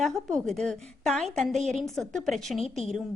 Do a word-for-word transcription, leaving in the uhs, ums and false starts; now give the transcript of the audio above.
போகுது. தாய் தந்தையரின் சொத்து பிரச்சனை தீரும்.